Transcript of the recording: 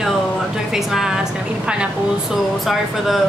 I'm doing face mask, I'm eating pineapples, so sorry for the